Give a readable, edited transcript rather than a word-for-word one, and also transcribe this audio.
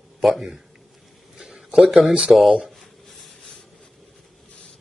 button. Click on Install.